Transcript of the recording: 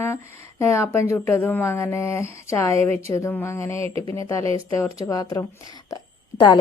അപ്പം ചുട്ടതും അങ്ങനെ ചായ വെച്ചതും അങ്ങനെ ആയിട്ട് പിന്നെ തലേദിവസത്തെ കുറച്ച് പാത്രം.